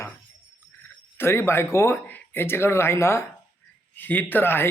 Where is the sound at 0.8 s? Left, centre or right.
Left.